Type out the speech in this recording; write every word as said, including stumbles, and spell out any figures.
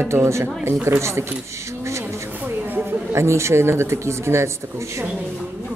Тоже. Они, короче, такие. Они еще иногда такие сгинаются, такой.